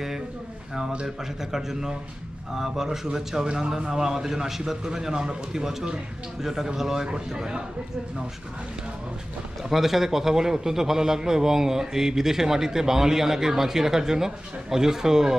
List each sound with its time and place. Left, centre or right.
1.0 s a man's voice: centre
9.7 s a man's voice: centre